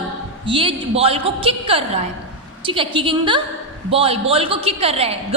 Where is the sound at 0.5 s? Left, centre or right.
Centre.